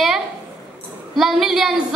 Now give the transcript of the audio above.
Lalmilian.